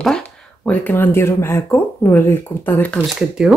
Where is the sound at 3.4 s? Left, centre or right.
Centre.